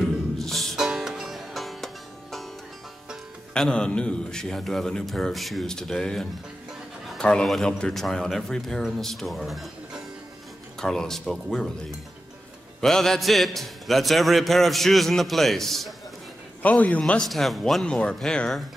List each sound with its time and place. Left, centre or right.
0.4 s music: centre
3.5 s a man's voice: centre
7.1 s a sound: centre
7.4 s a man's voice: centre
12.8 s a man's voice: centre
16.6 s a man's voice: centre
17.0 s a man's voice: centre
17.8 s a man's voice: centre